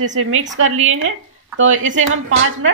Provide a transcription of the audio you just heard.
इसे मिक्स कर लिए हैं, तो इसे हम 5 मिनट।